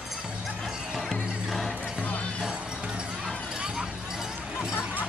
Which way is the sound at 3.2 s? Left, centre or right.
Right.